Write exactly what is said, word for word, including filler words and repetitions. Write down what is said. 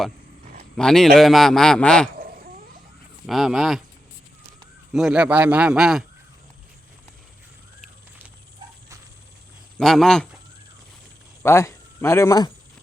มานี่เลยมามามา มามา มืดแล้วไปมามา มามา ไป มาเร็วมา